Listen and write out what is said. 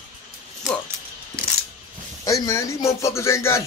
Fuck. Hey, man, these motherfuckers ain't got